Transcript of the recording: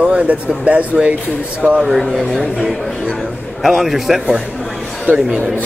And that's the best way to discover new music, you know. How long is your set for? 30 minutes.